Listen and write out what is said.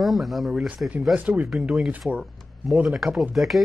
And I'm a real estate investor. We've been doing it for more than a couple of decades.